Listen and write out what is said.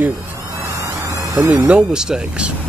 Unit. I mean, no mistakes.